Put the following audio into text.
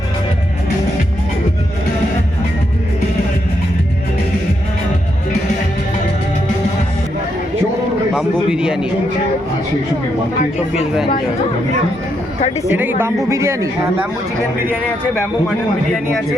Bamboo biryani 24 ব্যঞ্জন। এটা কি বাম্বু বিরিয়ানি? হ্যাঁ, ব্যাম্বু চিকেন বিরিয়ানি আছে, ব্যাম্বু মাটন বিরিয়ানি আছে।